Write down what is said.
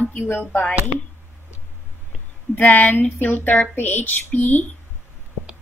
You will buy. Then filter PHP.